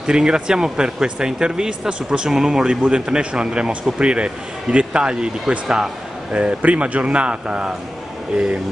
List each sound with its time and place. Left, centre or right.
0.0 s speech: centre